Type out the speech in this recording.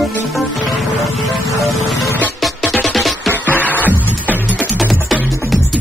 (no speech)